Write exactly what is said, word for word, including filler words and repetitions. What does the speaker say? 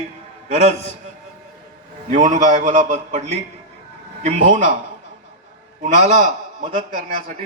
गरज निवडणूक आयोगाला ब- पडली, किंबहुना कुणाला मदत करण्यासाठी.